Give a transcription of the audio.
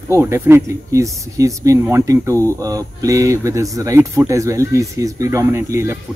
Oh, definitely. He's been wanting to play with his right foot as well. He's predominantly left foot.